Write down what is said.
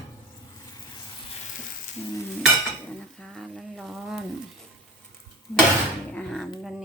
เสร็จแล้วนะคะร้อนๆอาหารวัน